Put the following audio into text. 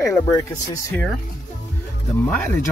Trailer brake assist here. The mileage